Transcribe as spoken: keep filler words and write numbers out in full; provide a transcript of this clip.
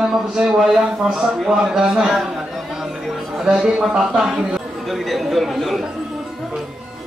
Nama saya Wayang Pasak Wardana. Ada lagi matatah ini. Betul, betul, betul.